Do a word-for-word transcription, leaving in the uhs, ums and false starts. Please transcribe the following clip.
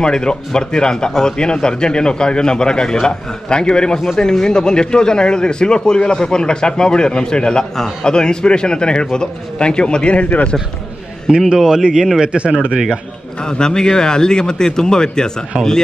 ಮಾಡಿದ್ರು ಬರ್ತೀರಾ ಅಂತ. ಅವತ್ತು ಏನಂತ ಅರ್ಜೆಂಟ್ ಏನೋ ಕಾರ್ಯ ನಾನು ಬರೋಕ್ಕಾಗಲಿಲ್ಲ. Thank you very much. ಮತ್ತು ನಿಮ್ಮಿಂದ ಬಂದು ಎಷ್ಟೋ ಜನ ಹೇಳಿದ್ರೆ ಸಿಲ್ವರ್ ಪೋಲ್ಗೆಲ್ಲ ಪೇಪರ್ ನೋಡೋಕೆ ಸ್ಟಾರ್ಟ್ ಮಾಡಿಬಿಟ್ಟಿದ್ದಾರೆ ನಮ್ಮ ಸೈಡೆಲ್ಲ. ಅದು ಇನ್ಸ್ಪಿರೇಷನ್ ಅಂತಲೇ ಹೇಳ್ಬೋದು. Thank you. ಮತ್ತೆ ಏನು ಹೇಳ್ತೀರಾ ಸರ್, ನಿಮ್ಮದು ಅಲ್ಲಿಗೆ ಏನು ವ್ಯತ್ಯಾಸ ನೋಡಿದ್ರಿ ಈಗ? ನಮಗೆ ಅಲ್ಲಿಗೆ ಮತ್ತೆ ತುಂಬಾ ವ್ಯತ್ಯಾಸ. ಇಲ್ಲಿ.